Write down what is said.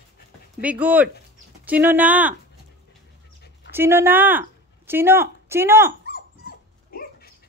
Be good. Chino ना, चिनो ना, चिनो, चिनो.